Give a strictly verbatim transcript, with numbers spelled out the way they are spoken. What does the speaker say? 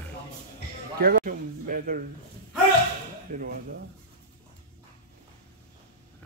걔가 좀 매들 내려와서.